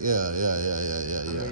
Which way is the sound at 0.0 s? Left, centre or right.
Right.